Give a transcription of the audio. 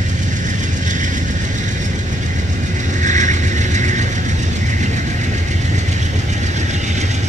(no speech)